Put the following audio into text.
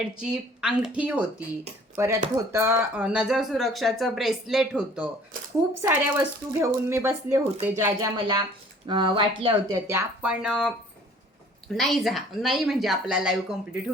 ची अंगठी होती, परत होतं नजर सुरक्षाचं ब्रेसलेट होतं. खूप साऱ्या वस्तू घेऊन मी बसले होते, ज्या ज्या मला वाटल्या होत्या त्या, पण नाही म्हणजे आपला लाईव्ह कंप्लीट.